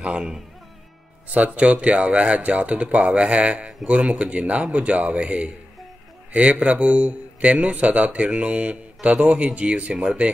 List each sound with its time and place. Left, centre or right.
0.0 s speech: right
1.3 s speech: right